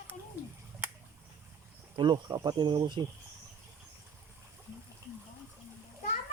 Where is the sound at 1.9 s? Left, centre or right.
Right.